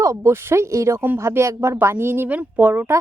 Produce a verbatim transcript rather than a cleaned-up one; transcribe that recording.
অবশ্যই এইরকমভাবে একবার বানিয়ে নেবেন পরোটা।